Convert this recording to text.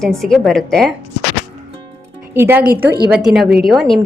ಕನ್ಸಿಸ್ಟೆನ್ಸಿಗೆ ಬರುತ್ತೆ. ಇದಾಗಿತ್ತು ಇವತ್ತಿನ ವಿಡಿಯೋ. ನಿಮ್ಗೆ.